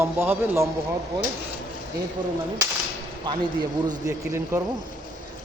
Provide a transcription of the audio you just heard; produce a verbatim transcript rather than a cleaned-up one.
লম্বা হবে, লম্বা হওয়ার পরে এরপরে আমি পানি দিয়ে বুরুজ দিয়ে ক্লিন করব।